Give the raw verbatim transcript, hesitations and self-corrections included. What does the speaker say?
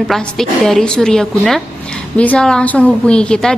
Plastik dari Suryaguna, bisa langsung hubungi kita.